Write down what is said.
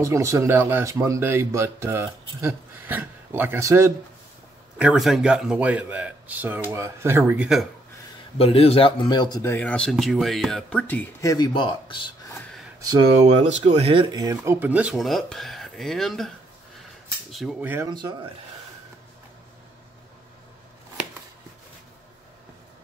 Was going to send it out last Monday, but like I said, everything got in the way of that. So there we go. But it is out in the mail today, and I sent you a pretty heavy box. So let's go ahead and open this one up and see what we have inside.